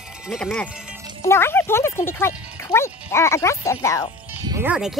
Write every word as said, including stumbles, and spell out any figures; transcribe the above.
Make a mess. No, I heard pandas can be quite, quite uh, aggressive, though. I know, they can.